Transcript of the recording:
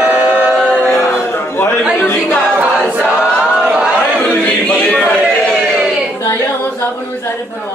واہگرو جی کا خالصہ، واہگرو جی کی فتح۔ ودھائیاں ہون سب نوں، سارے پریوار۔